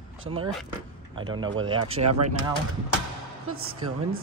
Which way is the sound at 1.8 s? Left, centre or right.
Right.